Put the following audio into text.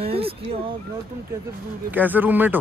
इसकी आँख यार, तुम कैसे भूल गए? कैसे रूममेट हो?